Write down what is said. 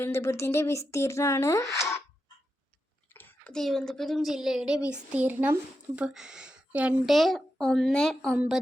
തിരുവനന്തപുരത്തിന്റെ വിസ്തീർണമാണ്. തിരുവനന്തപുരം ജില്ലയുടെ വിസ്തീർണം 219.